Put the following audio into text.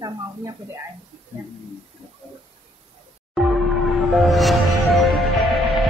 Maunya PDAM. Ya.